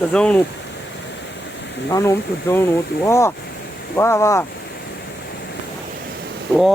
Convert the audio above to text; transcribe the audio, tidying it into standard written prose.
જવણું નાનું અમથું જવણું હતું. વાહ વાહ વાહ.